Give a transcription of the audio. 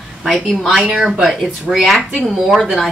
Might be minor, but it's reacting more than I